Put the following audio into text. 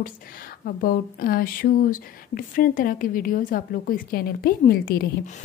About shoes, different तरह की videos आप लोग को इस चैनल पे मिलती रहें।